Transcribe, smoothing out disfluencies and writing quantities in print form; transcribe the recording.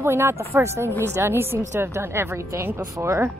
Probably not the first thing he's done. He seems to have done everything before.